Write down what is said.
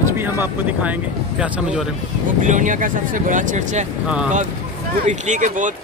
भी हम आपको दिखाएंगे प्यासा मजोरे में। वो बोलोनिया का सबसे बड़ा चर्च है। हाँ। वो इटली के बहुत।